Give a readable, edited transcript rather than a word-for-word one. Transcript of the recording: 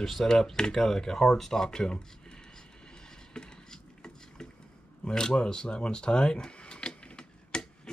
They're set up, they've got like a hard stop to them. There it was. That one's tight.